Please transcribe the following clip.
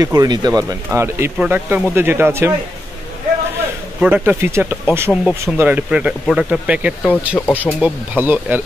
করে নিতে পারবেন। আর এই প্রোডাক্টটার মধ্যে যেটা আছে, প্রোডাক্টটার ফিচারটা অসম্ভব সুন্দর। আর প্রোডাক্টটার প্যাকেটটা হচ্ছে অসম্ভব ভালো। আর